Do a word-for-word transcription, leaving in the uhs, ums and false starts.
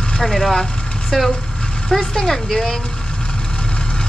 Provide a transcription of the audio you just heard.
Turn it off. So first thing I'm doing